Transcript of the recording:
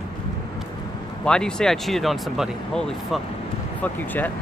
Why do you say I cheated on somebody? Holy fuck. Fuck you, chat.